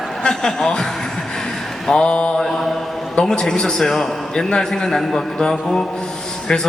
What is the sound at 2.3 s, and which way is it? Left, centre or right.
Speech, centre.